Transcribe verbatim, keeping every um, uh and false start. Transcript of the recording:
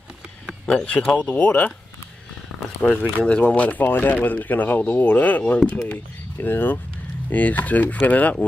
That should hold the water. I suppose we can. There's one way to find out whether it's gonna hold the water once we get it off, is to fill it up.